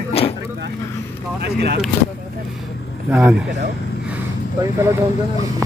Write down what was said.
Yan. Tayo talaga ang ganun.